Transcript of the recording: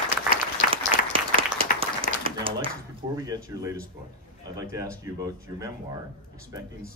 Now, Alexis, before we get to your latest book, I'd like to ask you about your memoir, Expecting